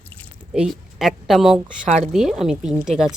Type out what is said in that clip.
এই একটা মগ সার দিয়ে আমি 3টে গাছ।